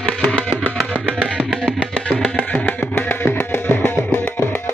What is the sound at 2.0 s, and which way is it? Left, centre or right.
Music, centre.